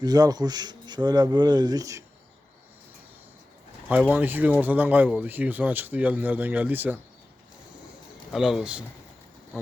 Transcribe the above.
Güzel kuş. Şöyle böyle dedik. Hayvan 2 gün ortadan kayboldu. 2 gün sonra çıktı geldi, nereden geldiyse. Helal olsun.